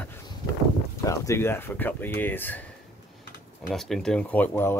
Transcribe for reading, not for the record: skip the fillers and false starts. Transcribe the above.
That'll do that for a couple of years, and that's been doing quite well.